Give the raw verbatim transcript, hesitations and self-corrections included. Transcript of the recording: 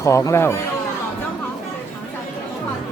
ของแล้ว